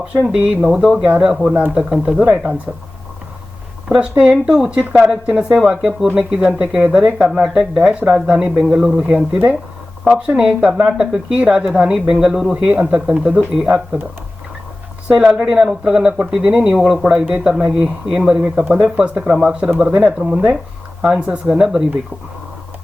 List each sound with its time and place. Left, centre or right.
0.0 s speech: centre
3.8 s speech: centre
15.0 s speech: centre